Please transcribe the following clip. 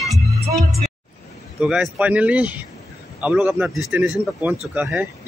तो guys, finally हम लोग अपना डेस्टिनेशन पर पहुंच चुका है।